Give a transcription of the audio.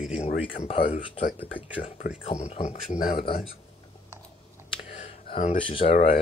Recompose, take the picture, pretty common function nowadays. And this is our